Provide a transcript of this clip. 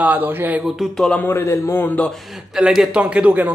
Cioè, con tutto l'amore del mondo, l'hai detto anche tu che non.